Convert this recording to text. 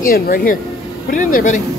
In right here. Put it in there, buddy.